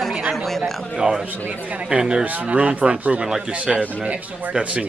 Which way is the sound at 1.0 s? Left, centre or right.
Centre.